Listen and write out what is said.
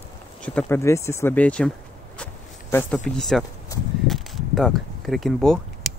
Что-то P200 слабее, чем P150. Так, Крекенбо.